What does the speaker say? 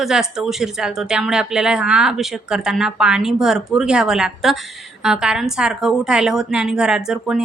जास्त उशीर चालतो. त्यामुळे आपल्याला हा अभिषेक करताना पाणी भरपूर घ्यावं लागतं, कारण सारखं उठायला होत नाही आणि घरात जर कोणी.